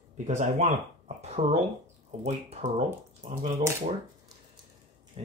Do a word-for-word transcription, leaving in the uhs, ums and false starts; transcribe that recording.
Because I want a, a pearl, a white pearl. That's what I'm gonna go for.